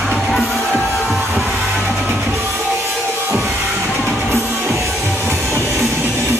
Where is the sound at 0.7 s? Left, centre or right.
Right.